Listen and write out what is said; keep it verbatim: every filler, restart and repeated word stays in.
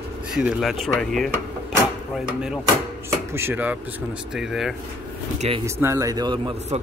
See the latch right here? Pop right in the middle. Just push it up, it's gonna stay there. Okay, it's not like the other motherfucker.